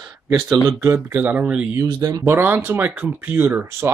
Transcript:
I guess to look good because I don't really use them. But on to my computer. So